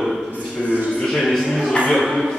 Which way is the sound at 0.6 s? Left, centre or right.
Centre.